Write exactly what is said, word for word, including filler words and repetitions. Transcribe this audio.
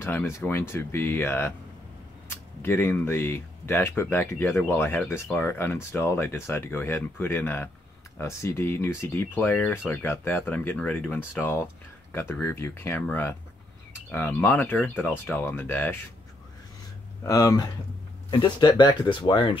Time is going to be uh, getting the dash put back together. While I had it this far uninstalled, I decided to go ahead and put in a, a C D, new C D player. So I've got that that I'm getting ready to install. Got the rear view camera uh, monitor that I'll install on the dash. Um, and just step back to this wiring.